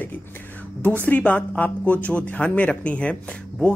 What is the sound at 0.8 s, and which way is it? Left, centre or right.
Speech, left.